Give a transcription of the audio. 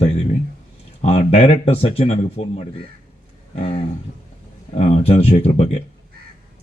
ಇದ್ದೀವಿ. ಆ ಡೈರೆಕ್ಟರ್ ಸಚಿನ್ ನನಗೆ ಫೋನ್ ಮಾಡಿದ್ರು ಚಂದ್ರಶೇಖರ್ ಬಗ್ಗೆ.